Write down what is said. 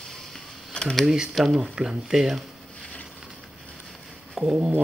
La revista nos plantea cómo